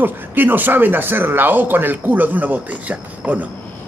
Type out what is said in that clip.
Que no saben hacer la O con el culo de una botella, ¿o no?